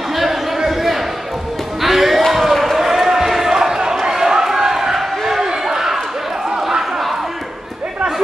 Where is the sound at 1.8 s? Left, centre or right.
Centre.